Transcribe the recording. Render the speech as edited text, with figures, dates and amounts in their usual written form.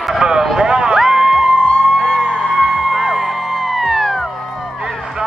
1, 2, 3. Get